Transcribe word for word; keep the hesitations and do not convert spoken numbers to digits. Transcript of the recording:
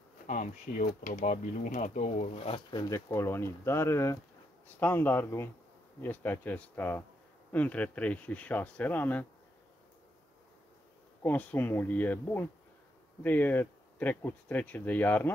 Am și eu probabil una, două astfel de colonii, dar standardul este acesta, între trei și șase rame. Consumul e bun, de trecut trece de iarnă.